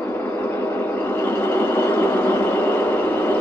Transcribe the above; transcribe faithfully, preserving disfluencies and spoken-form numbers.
(no speech)